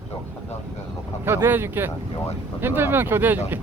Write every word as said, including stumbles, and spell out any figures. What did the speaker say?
교대해줄게. 힘들면 교대해줄게.